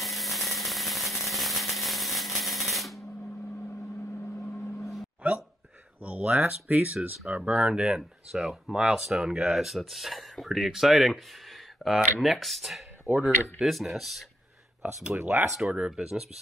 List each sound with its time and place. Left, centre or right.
0.0 s a sound: centre
4.2 s vehicle: left
6.0 s speech: right; by 11.1 s centre
11.8 s speech: centre
12.2 s speech: centre
13.1 s speech: centre
14.8 s speech: right
15.6 s speech: centre